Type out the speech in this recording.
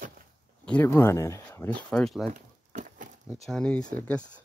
Get it running. But this first, like the Chinese, I guess.